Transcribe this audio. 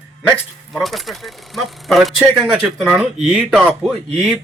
next మరొక special ప్రత్యేకంగా చెప్తున్నాను, ఈ టాప్ ఈ